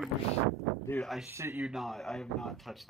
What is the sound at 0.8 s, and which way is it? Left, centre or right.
Speech, centre.